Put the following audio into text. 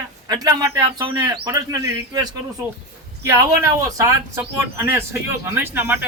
એટલા માટે આપ સૌને પર્સનલી રિક્વેસ્ટ કરું છું કે આવો ને આવો સાથ, સપોર્ટ અને સહયોગ હંમેશા માટે.